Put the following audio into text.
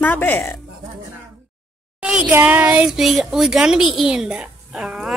Not bad. Hey guys, we're gonna be eating the.